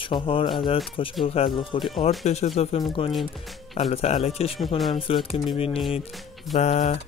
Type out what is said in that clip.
4 عدد قاشق غذاخوری آرد بهش اضافه می‌کنیم، البته الکش می‌کنیم همین صورت که می‌بینید و.